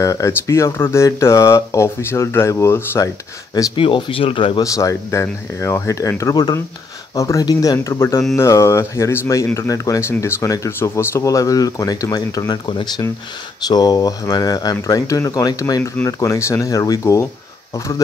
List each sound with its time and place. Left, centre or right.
0.0 s speech: left
3.7 s speech: left
4.6 s speech: left
7.9 s speech: left
11.2 s speech: left
13.6 s speech: left